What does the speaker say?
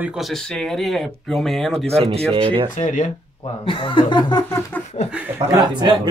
Di cose serie, più o meno, divertirci. Semiserie. Serie? Quando? E parlare di Grazie.